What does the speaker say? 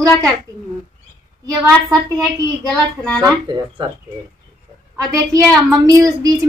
पूरा करती हूँ। ये बात सत्य है कि गलत है नाना? सत्य है, सत्य है। और देखिए मम्मी उस बीच।